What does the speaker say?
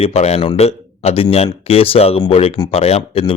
പറയാനുണ്ട്. അത് ഞാൻ കേസ് ആകുമ്പോഴേക്കും പറയാം എന്ന്.